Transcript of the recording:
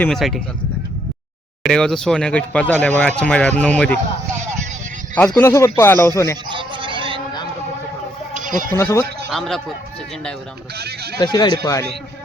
सेमीसाठी. कडेगावचं सोन्या गटपास झालाय बघा आजच्या मैदानात 9 मध्ये. आज कुणासोबत पळाला हो सोन्या? कुणासोबत? अमरापूर, सचिन ड्रायव्हर अमरापूर. कशी गाडी पळाली?